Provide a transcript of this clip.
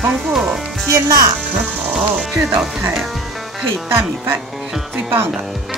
丰富，鲜辣可口。这道菜呀，配大米饭是最棒的。